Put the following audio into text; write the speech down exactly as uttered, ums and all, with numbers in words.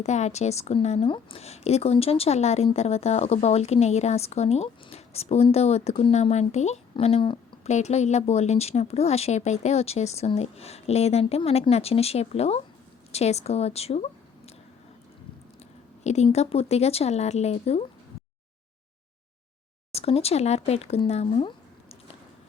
అయితే యాడ్ చేసుకున్నాను. ఇది కొంచెం చల్లారిన తర్వాత ఒక బౌల్కి నెయ్యి రాసుకొని స్పూన్తో ఒత్తుకున్నామంటే మనం ప్లేట్లో ఇలా బోర్లించినప్పుడు ఆ షేప్ అయితే వచ్చేస్తుంది. లేదంటే మనకు నచ్చిన షేప్లో చేసుకోవచ్చు. ఇది ఇంకా పూర్తిగా చల్లారలేదు. చేసుకొని చల్లారి పెట్టుకుందాము.